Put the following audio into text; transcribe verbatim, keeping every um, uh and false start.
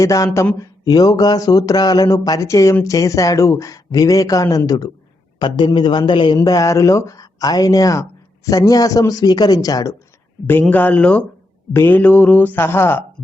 వేదాంతం, యోగా సూత్రాలను పరిచయం చేశాడు వివేకానందుడు. పద్దెనిమిది వందల ఎనభై ఆరులో ఆయన సన్యాసం స్వీకరించాడు. బెంగాల్లో బేలూరు సహా.